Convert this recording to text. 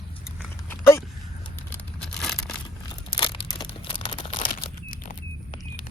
เอ้ย